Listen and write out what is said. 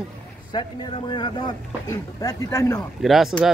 7:30 da manhã já dá perto de terminar. Graças a